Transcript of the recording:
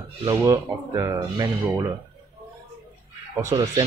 lower of the main roller. Also the same.